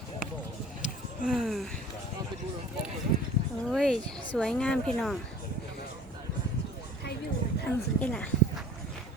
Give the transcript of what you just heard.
โอ้ย สวยงามพี่น้อง นี่ล่ะ